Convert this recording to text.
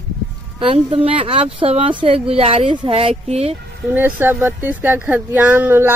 अंत में आप सबों से गुजारिश है कि 1932 का खतियान।